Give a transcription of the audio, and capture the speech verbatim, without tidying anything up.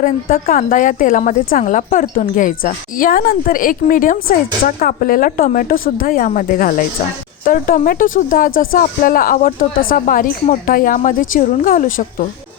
पर्यंत कांदा या तेलामध्ये चांगला परतून घ्यायचा. यानंतर एक मीडियम साईजचा कापलेला टोमॅटो सुद्धा यामध्ये घालायचा. तर टोमॅटो सुद्धा जसा आपल्याला आवडतो तसा बारीक मोठा यामध्ये चिरून घालू शकतो.